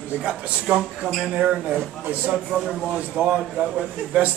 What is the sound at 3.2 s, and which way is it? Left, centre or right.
Speech, right.